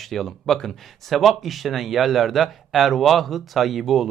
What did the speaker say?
Başlayalım. Bakın, sevap işlenen yerlerde ervah-ı tayyibe olur.